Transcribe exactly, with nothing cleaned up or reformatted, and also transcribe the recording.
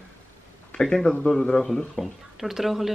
Ik denk dat het door de droge lucht komt. Door de droge lucht.